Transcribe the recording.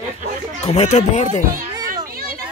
Como este es gordo.